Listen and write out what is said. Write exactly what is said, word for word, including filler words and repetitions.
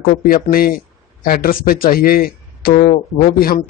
Copy अपने address पे चाहिए तो वो भी हम।